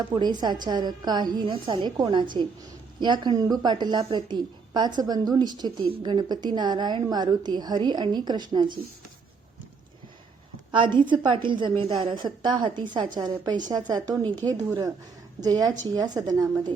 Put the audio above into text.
पुढे साचार काही न चाले कोणाचे. या खंडू पाटलाप्रती पाच बंधू निश्चिती, गणपती, नारायण, मारुती, हरी आणि कृष्णाजी. आधीच पाटील जमेदार, सत्ता हाती साचार, पैशाचा तो निघे धूर जयाचिया सदनामध्ये.